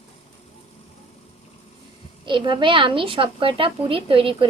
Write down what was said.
এইভাবে আমি সব কয়টা পুরি তৈরি করে।